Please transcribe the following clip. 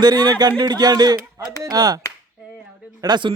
സുന്ദരീനെ കണ്ടുപിടിക്കാണ്ട്. ആ എടാ.